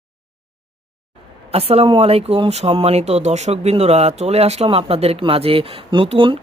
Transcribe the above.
আসসালামু আলাইকুম সম্মানিত দর্শকবৃন্দরা, চলে আসলাম আপনাদের মাঝে নতুন।